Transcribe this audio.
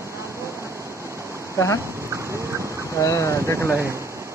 कहाँ? देख।